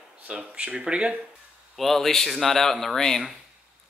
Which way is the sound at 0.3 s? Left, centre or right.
Right.